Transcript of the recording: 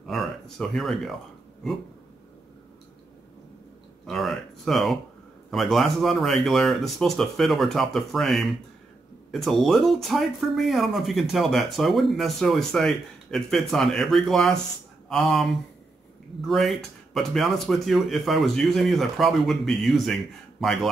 All right, so here I go. Oop. All right, so got my glasses on regular. This is supposed to fit over top the frame. It's a little tight for me. I don't know if you can tell that. So I wouldn't necessarily say it fits on every glass great. But to be honest with you, if I was using these, I probably wouldn't be using my glasses.